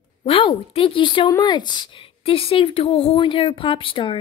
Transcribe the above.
Wow, thank you so much. This saved the whole entire Popstar.